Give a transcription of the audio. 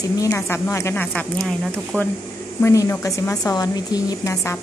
ຊິມີໜ້າສັບນ້ອຍກັບໜ້າສັບໃຫຍ່ເນາະທຸກຄົນ. ມື້ນີ້ນົກກໍຊິມາສອນວິທີຫຍິບໜ້າສັບ